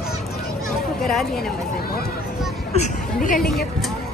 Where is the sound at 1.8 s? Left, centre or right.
Left.